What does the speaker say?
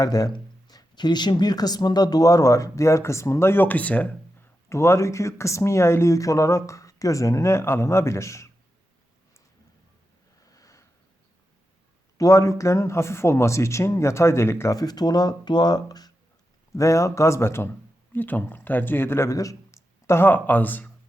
Kirişin bir kısmında duvar var, diğer kısmında yok ise duvar yükü kısmi yaylı yük olarak göz önüne alınabilir. Duvar yüklerinin hafif olması için yatay delikli hafif tuğla duvar veya gaz beton, Ytong tercih edilebilir. Daha az